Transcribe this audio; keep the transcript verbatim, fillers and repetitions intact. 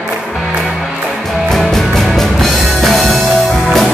(no speech)